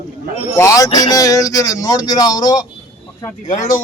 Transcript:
ಪಾರ್ಟಿನೇ ಹೇಳ್ದಿರ ನೋಡ್ತೀರಾ ಅವರು ಎರಡು.